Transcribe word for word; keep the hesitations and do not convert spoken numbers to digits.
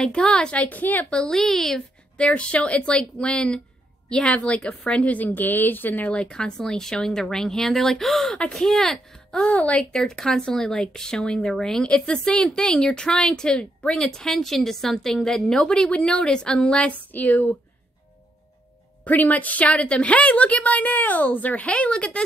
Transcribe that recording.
Gosh, I can't believe they're show. It's like when you have like a friend who's engaged and they're like constantly showing the ring hand. They're like, oh, I can't. Oh, like they're constantly like showing the ring. It's the same thing. You're trying to bring attention to something that nobody would notice unless you pretty much shout at them, hey, look at my nails, or hey, look at this.